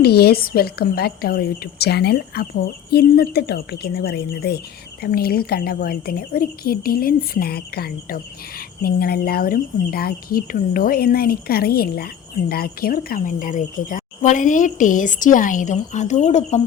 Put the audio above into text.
Dears, welcome back to our YouTube channel. അപ്പോൾ ഇന്നത്തെ topic എന്ന് പറയുന്നത് തമ്മിൽ കണ്ട പോലെ തന്നെ ഒരു കിടിലൻ സ്നാക്കാണ് കേട്ടോ. നിങ്ങളെല്ലാവരും ഉണ്ടാക്കിയിട്ടുണ്ടോ എന്ന് എനിക്കറിയില്ല, ഉണ്ടാക്കിയവർ കമൻറ്റ് അറിയിക്കുക. വളരെ ടേസ്റ്റി ആയതും അതോടൊപ്പം